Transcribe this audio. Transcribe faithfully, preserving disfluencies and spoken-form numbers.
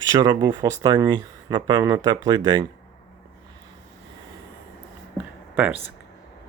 Вчора був останній, напевно, теплий день. Персик.